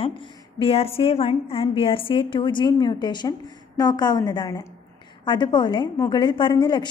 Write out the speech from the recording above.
BRCA1 and BRCA2 gene mutation നോക്കാവുന്നതാണ്. അതുപോലെ മുകളിൽ പറഞ്ഞ